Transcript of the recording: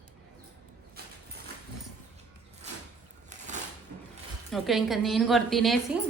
Okay, ఇంకా నేను కూడా తినేసి.